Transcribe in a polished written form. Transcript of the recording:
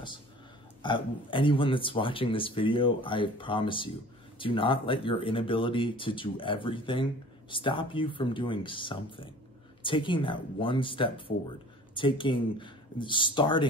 Anyone that's watching this video, I promise you, do not let your inability to do everything stop you from doing something. Taking that one step forward, starting.